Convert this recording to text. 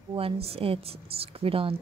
Once it's screwed on.